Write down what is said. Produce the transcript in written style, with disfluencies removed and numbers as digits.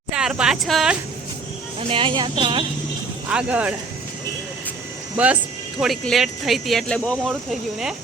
ચાર પાછળ અને અહીંયા ત્રણ આગળ. બસ થોડીક લેટ થઈ હતી એટલે બહુ મોડું થઈ ગયું ને.